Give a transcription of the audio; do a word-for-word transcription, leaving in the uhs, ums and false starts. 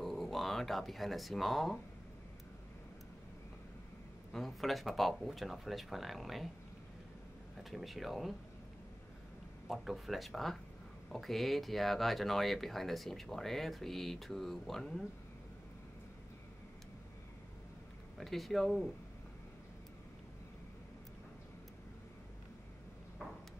one ဒါ behind the scene မှာ flash မပေါက်ဘူးကျွန်တော် flash ဖွင့်လိုက်အောင်မယ်။ Battery မရှိတော့ဘူး။ Auto flash ပါ။ Okay ဒီဟာကကျွန်တော်ရဲ့ behind the scene ဖြစ်ပါတယ်။ three two one battery ရှိတော့ဘူး။